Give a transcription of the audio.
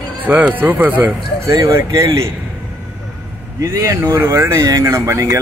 Sir super sir. சரி, ஒரு கேள்வி. இதயம் 100 வருடம் இயங்கணும், நீங்க.